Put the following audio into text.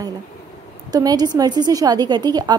तो मैं जिस मर्ज़ी से शादी करती कि आप।